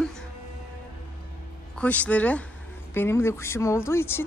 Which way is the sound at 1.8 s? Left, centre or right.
Centre.